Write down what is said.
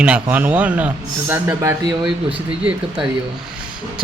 નાખવાનું હોય ને. તો તાર બાટી હવે એક ઓછી થઈ ગઈ, એક જ તારી હવે.